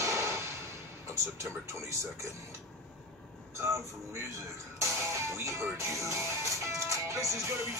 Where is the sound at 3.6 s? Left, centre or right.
Right.